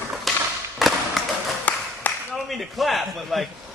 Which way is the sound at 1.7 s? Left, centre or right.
Left.